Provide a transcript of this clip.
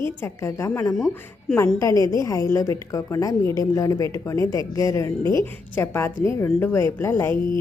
చక్కగా మనము మంట అనేది హైలో పెట్టుకోకుండా మీడియంలోనే పెట్టుకొని దగ్గరుండి చపాతీని రెండు వైపులా.